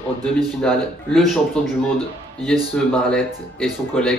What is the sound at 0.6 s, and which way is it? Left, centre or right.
Speech, centre.